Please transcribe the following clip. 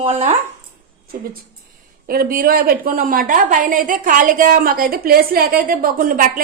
వల్ల చూపించు. ఇక్కడ బీరువా పెట్టుకున్నమాట. పైన అయితే ఖాళీగా మాకైతే ప్లేస్ లేక అయితే కొన్ని బట్టలు.